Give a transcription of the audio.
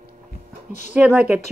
She did like a